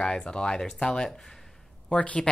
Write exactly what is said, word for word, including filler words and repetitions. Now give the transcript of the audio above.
Guys, I'll either sell it or keep it.